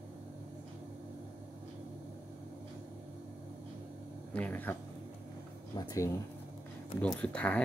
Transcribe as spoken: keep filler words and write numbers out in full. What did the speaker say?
นี่นะครับ มาถึง ดวงสุดท้าย